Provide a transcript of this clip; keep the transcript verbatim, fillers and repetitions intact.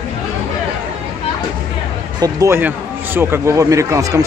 Хот-доги, все как бы в американском.